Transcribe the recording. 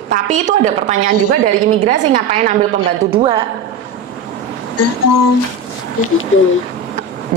Tapi itu ada pertanyaan juga dari imigrasi, ngapain ambil pembantu dua? Oh, gitu.